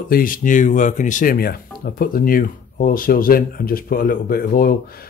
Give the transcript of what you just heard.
These new, can you see them? Yeah, I put the new oil seals in and just put a little bit of oil.